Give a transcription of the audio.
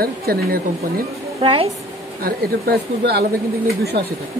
চ্যানেলিয়া কোম্পানির। প্রাইস? আর এটার প্রাইস পড়বে আলাদা কিনতে গেলে 280 টাকা।